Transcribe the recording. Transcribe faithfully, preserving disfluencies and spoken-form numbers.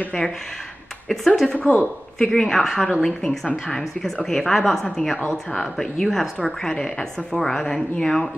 There. It's so difficult figuring out how to link things sometimes because, okay, if I bought something at Ulta, but you have store credit at Sephora, then, you know,